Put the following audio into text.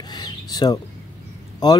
So all